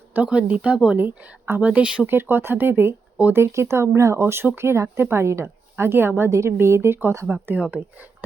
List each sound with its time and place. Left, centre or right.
0.1 s speech: centre
0.9 s speech: right
2.1 s a woman's voice: right
7.3 s speech: right